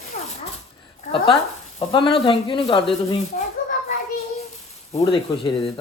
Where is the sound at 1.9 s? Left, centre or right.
Centre.